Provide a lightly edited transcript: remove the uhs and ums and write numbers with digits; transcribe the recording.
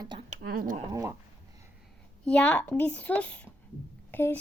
Ya bir sus.